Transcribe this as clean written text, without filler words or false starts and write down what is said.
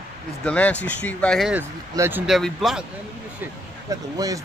This Delancey Street right here is legendary block, man. Look at this shit. Got the Williams.